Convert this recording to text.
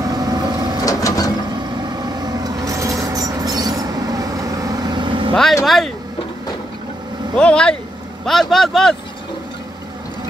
भाई भाई ओ भाई, बस बस बस।